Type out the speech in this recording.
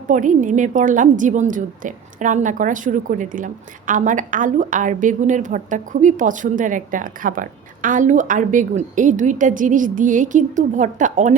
পরই নেমে পড়লাম জীবন যুদ্ধে, রান্না করা শুরু করে দিলাম। আমার আলু আর বেগুনের ভর্তা খুবই পছন্দের একটা খাবার। আলু আর বেগুন এই দুইটা জিনিস দিয়েই কিন্তু ভর্তা অনেক।